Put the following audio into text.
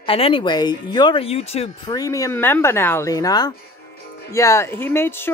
And anyway, you're a YouTube Premium member now, Lena. Yeah, he made sure.